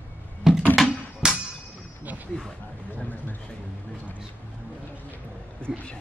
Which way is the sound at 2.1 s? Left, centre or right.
Right.